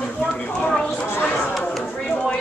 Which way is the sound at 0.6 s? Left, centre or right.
Centre.